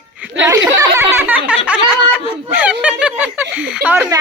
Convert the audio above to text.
ಅವ್ರ.